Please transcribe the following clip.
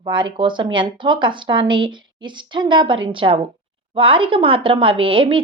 వారి కోసం ఎంతో కష్టాన్ని ఇష్టంగా భరించావు. వారికి మాత్రం అవేమీ.